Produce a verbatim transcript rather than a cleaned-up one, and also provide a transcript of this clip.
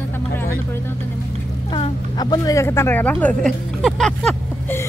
Estamos regalando, pero ahorita no tenemos. Ah, ah, pues no digas que están regalando.